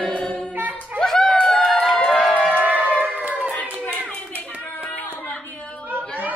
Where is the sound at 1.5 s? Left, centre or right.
Centre.